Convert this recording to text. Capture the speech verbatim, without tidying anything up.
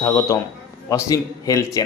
স্বাগতম অসীম health channel.